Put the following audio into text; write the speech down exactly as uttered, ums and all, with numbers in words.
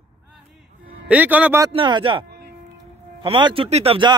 ये कोनो बात ना है, जा हमार छुट्टी तब जा।